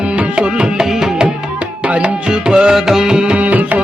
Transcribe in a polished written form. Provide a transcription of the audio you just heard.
சொல்லி அஞ்சு பதம்.